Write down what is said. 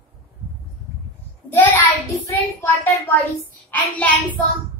There are different water bodies and landforms.